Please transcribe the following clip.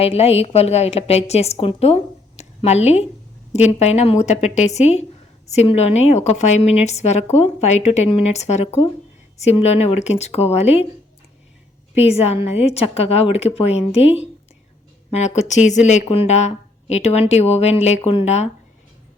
ఇలా ఈక్వల్గా ఇట్లా ప్రెస్ చేసుకుంటూ మళ్ళీ దీనిపైన మూత పెట్టేసి సిమ్లోనే ఒక 5 మినిట్స్ వరకు, 5 to 10 minutes వరకు సిమ్లోనే ఉడికించుకోవాలి. పిజ్జా అన్నది చక్కగా ఉడికిపోయింది. మనకు చీజ్ లేకుండా, ఎటువంటి ఓవెన్ లేకుండా.